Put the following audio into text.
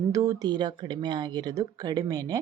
ತೀರಾ ಕಡಿಮೆ ಆಗಿರೋದು ಕಡಿಮೆನೇ.